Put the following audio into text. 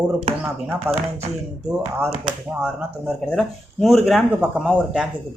Powder போடணும் அப்படின்னா 15 into 6 போட்டுக்குவோம். 6னா 90, கிட்டத்தட்ட 100 கிராமுக்கு பக்கமாக ஒரு டேங்க்குக்கு.